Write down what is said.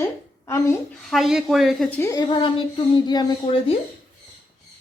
আমি হাইয়ে করে রেখেছি, এবার আমি একটু মিডিয়ামে করে দিই।